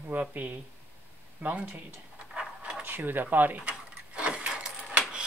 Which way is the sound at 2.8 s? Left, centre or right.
Right.